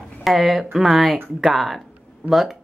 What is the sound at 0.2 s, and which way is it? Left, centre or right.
Speech, centre.